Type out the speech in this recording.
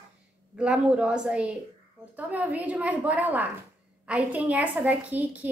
Glamurosa aí. Cortou meu vídeo, mas bora lá. Aí tem essa daqui que